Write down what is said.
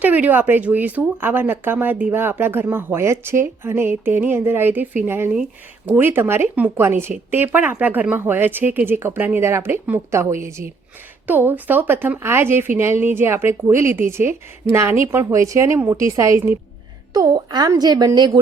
Video આપણે જોઈશું, આવા નકામા દીવા આપણા ઘરમાં હોય જ છે અને તેની અંદર આ રીતે ફિનાઇલની ગોળી તમારે મૂકવાની છે. તે પણ આપણા ઘરમાં હોય જ છે કે જે કપડાની અંદર આપણે મૂકતા હોઈએ છીએ. તો સૌપ્રથમ આ જે ફિનાઇલની જે આપણે ગોળી લીધી છે, નાની પણ હોય છે અને મોટી સાઇઝની. તો આમ જે બંને ગોળી.